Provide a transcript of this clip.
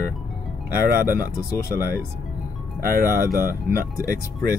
I rather not to socialize. I rather not to express.